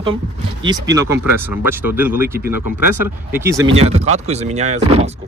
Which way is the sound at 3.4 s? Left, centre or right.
Centre.